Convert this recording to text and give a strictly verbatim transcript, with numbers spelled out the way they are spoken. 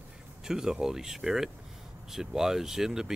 To the Holy Spirit, as it was in the